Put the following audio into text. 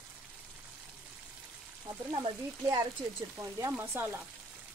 அப்புறம் நம்ம வீட்லேயே அரைச்சி வச்சுருப்போம் இல்லையா மசாலா.